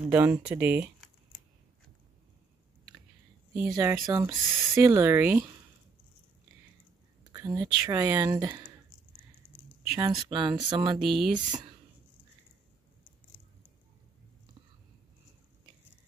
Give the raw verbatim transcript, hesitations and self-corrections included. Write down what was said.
Done today. These are some celery. Gonna try and transplant some of these.